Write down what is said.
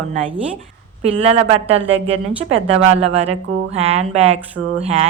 ఉన్నాయి. పిల్లల బట్టల దగ్గర నుంచి పెద్దవాళ్ళ వరకు హ్యాండ్ బ్యాగ్స్,